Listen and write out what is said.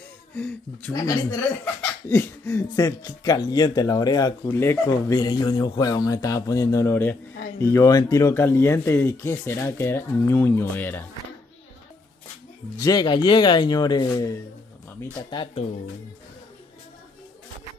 Sentí caliente la oreja, culeco. Mire, yo ni un juego me estaba poniendo la oreja. Y yo sentí lo caliente y dije, ¿qué será que era? Ñuño era. Llega, llega, señores. Mamita Tato.